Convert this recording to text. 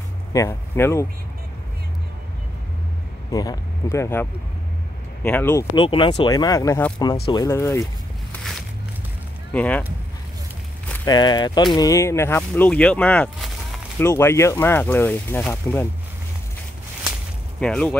เนี่ยเนื้อลูก นี่ฮะเพื่อนๆครับ นี่ฮะลูกกำลังสวยมากนะครับกำลังสวยเลย นี่ฮะ แต่ต้นนี้นะครับลูกเยอะมาก ลูกไว้เยอะมากเลยนะครับเพื่อนๆ เนี่ยลูกไว้